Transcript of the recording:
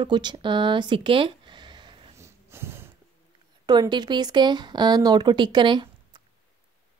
कुछ सिक्के हैं। 20 रुपीज़ के नोट को टिक करें।